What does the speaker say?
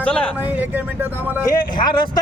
चला. नाही, एका मिनिटात आम्हाला. हे ह्या रस्ता.